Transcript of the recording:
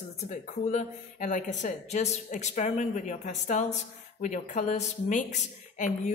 A little bit cooler. And like I said, just experiment with your pastels, with your colors, mix, and you